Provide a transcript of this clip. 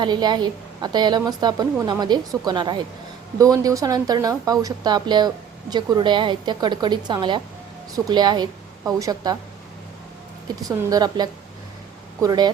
झालेले आहेत. आता याला मस्त आपण उन्हामध्ये सुकवणार आहेत. 2 दिवसानंतरनं पाहू शकता आपल्या जे कुरड्या आहेत त्या कडकडीत चांगल्या सुकल्या आहेत. पाहू शकता किती सुंदर आपल्या कुरड्या.